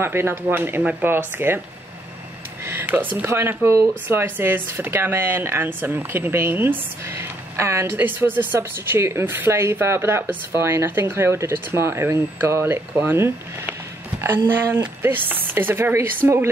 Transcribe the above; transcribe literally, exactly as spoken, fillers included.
Might be another one in my basket. Got some pineapple slices for the gammon and some kidney beans. And this was a substitute in flavour, but that was fine. I think I ordered a tomato and garlic one. And then this is a very small